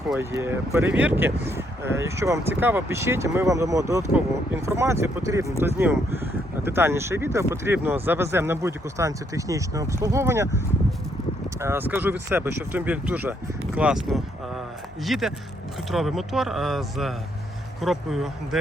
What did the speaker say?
Такої перевірки. Якщо вам цікаво, пишіть, ми вам дамо додаткову інформацію. Потрібно, то знімемо детальніше відео, потрібно, завеземо на будь-яку станцію технічного обслуговування. Скажу від себе, що автомобіль дуже класно їде. Двохлітровий мотор з коробкою.